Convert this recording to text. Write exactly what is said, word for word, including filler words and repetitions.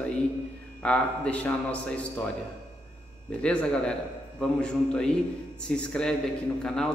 Aí a deixar a nossa história. Beleza, galera? Vamos junto aí, se inscreve aqui no canal.